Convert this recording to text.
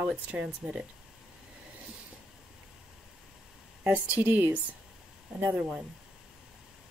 It's transmitted. STDs, another one.